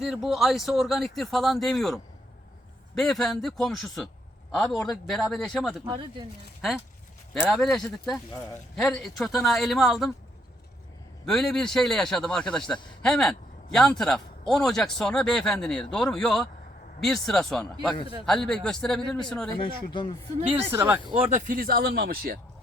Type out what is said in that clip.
Bu ayısı organiktir falan demiyorum. Beyefendi komşusu. Abi orada beraber yaşamadık mı? Arı dönüyor. He? Beraber yaşadık da. Her çotanağı elime aldım. Böyle bir şeyle yaşadım arkadaşlar. Hemen yan taraf 10 Ocak sonra beyefendinin yeri. Doğru mu? Yok. Bir sıra sonra. Bak Bir sıra Halil Bey, gösterebilir misin orayı? Hemen şuradan Bir sıra bak, orada filiz alınmamış yer.